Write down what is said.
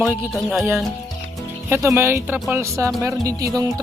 Makikita nyo, ayan. Ito, may trapal sa, meron din ditong.